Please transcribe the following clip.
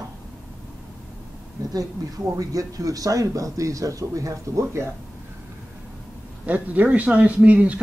I think before we get too excited about these, that's what we have to look at. At the Dairy Science meetings